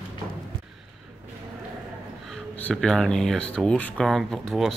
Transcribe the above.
W sypialni jest łóżko dwuosobowe.